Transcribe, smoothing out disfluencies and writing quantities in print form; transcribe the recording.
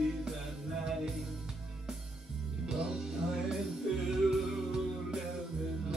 At night.